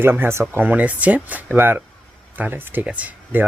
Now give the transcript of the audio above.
দেখলাম হ্যাঁ সব কমন এসছে, এবার তাহলে ঠিক আছে দেওয়া।